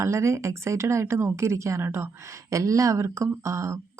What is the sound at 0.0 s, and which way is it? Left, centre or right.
Speech, right.